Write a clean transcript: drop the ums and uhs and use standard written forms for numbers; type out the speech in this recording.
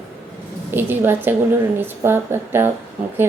এই যে বাচ্চাগুলোর নিষ্পাপ একটা মুখের।